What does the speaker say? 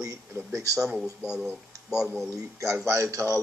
Elite and a big summer with Baltimore Elite. Got invited to all.